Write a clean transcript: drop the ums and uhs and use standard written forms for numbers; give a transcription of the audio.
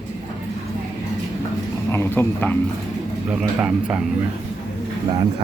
เอาส้มตำแล้วก็ตามสั่งนะ ร้าน